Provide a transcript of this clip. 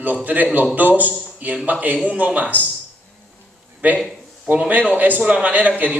Los tres, los dos y en uno más. ¿Ve? Por lo menos eso es la manera que Dios